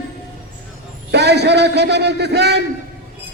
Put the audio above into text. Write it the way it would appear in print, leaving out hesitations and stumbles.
তাই সারা কথা বলতেছেন।